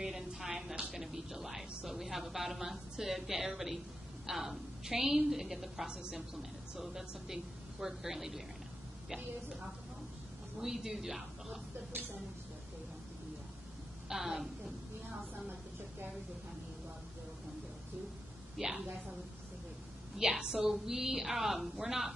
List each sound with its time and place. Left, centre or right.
0.0 s a sound: centre
1.9 s a woman's voice: centre
10.6 s a woman's voice: centre
11.9 s speech: right
14.0 s a woman's voice: centre
18.6 s a woman's voice: centre
20.2 s a woman's voice: centre